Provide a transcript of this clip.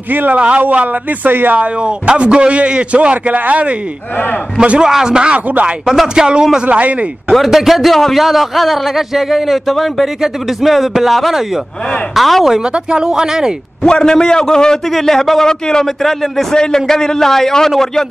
Kii lalahaa waa la dhisayaayo Afgooye iyo Jawhar kala aadayey, mashruucaas maxaa ku dhacay? Ma dadkaa lagu maslaxaynay? War dekadii Hobyaadoo Qadar laga sheegay inay 10 beri kadib dhismaheedu bilaabanayo, aaway? Ma dadkaa lagu qancinayo? Warnimiyaw gahootigi 600 kilomitir dhisay langadii lahay oona warjoon.